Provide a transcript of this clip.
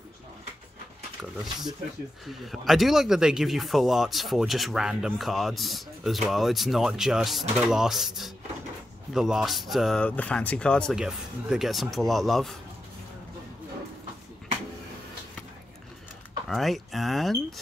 Got this. I do like that they give you full arts for just random cards as well. It's not just the fancy cards that get some full art love. All right, and